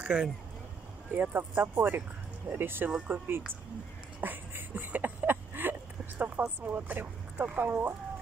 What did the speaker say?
Ткань. Я там топорик решила купить. Так что посмотрим, кто кого.